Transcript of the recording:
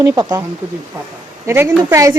পাতা। থানকুনি পাতা। এটা কিন্তু প্রাইস।